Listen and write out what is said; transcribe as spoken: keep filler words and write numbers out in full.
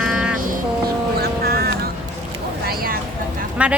ทุกคน หลายอย่าง มาด้วย.